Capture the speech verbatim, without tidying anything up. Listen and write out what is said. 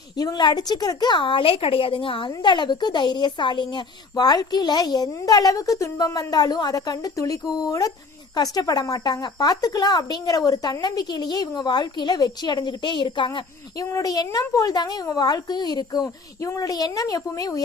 இவங்களை அடிச்சுக்கிறதுக்கு ஆளே கிடையாதுங்க. அந்த அளவுக்கு தைரியசாலிங்க. வாழ்க்கையில எந்த அளவுக்கு துன்பம் வந்தாலும் அதை கண்டு துளி கூட கஷ்டப்பட மாட்டாங்க. பார்த்துக்கலாம் அப்படிங்கிற ஒரு தன்னம்பிக்கையிலேயே இவங்க வாழ்க்கையில வெற்றி அடைஞ்சுக்கிட்டே இருக்காங்க. இவங்களோட எண்ணம் போல் தாங்க இவங்க வாழ்க்கையும் இருக்கும். இவங்களோட எண்ணம் எப்பவுமே.